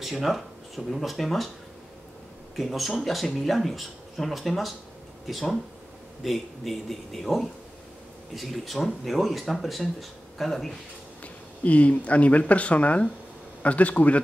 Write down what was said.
Reflexionar sobre unos temas que no son de hace 1000 años, son los temas que son de hoy. Es decir, son de hoy, están presentes cada día. Y a nivel personal, ¿has descubierto